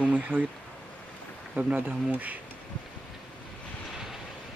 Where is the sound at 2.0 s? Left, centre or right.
Right.